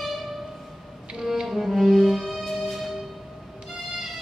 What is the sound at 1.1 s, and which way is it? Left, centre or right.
Music, centre.